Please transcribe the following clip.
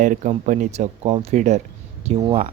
कंपनीचं कॉन्फिडर किंवा.